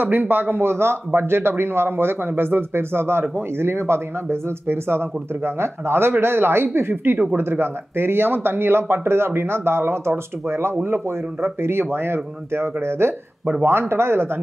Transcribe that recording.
அப்படின்னு பார்க்கும்போது தான் பட்ஜெட் அப்படின்னு வரும்போதே கொஞ்சம் பெசல்ஸ் பெருசாக தான் இருக்கும். இதுலேயுமே பார்த்தீங்கன்னா பெசல்ஸ் பெருசாக தான் கொடுத்துருக்காங்க. அண்ட் அதை விட இதில் IP52 கொடுத்துருக்காங்க. தெரியாமல் தண்ணியெல்லாம் பட்டுருது அப்படின்னா தாராளமாக தொடச்சிட்டு போயிடலாம். உள்ளே போயிருன்ற பெரிய பயம் இருக்கணும்னு தேவை கிடையாது. பட் வாண்டடாக இதில் தண்ணி